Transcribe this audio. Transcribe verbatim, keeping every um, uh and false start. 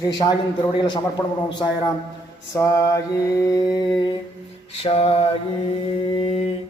ஸ்ரீ சாயின் திருவடிகளை சமர்ப்பணம் பண்ணுவோம். சாய்ராம். சாயி ஷாயி.